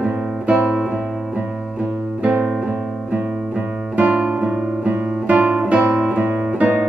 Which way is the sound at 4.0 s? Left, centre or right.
Right.